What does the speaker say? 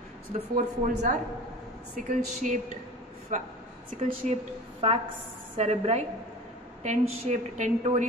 So the four folds are sickle-shaped falx cerebri, tent-shaped tentorium.